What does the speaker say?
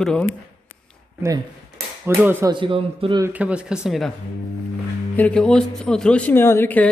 구름. 네, 어두워서 지금 불을 켰습니다. 이렇게 들어오시면 이렇게.